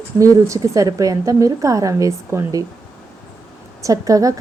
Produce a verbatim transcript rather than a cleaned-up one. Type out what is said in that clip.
మీ రుచికి సరిపోయేంత మీరు కారం వేసుకోండి. చక్కగా.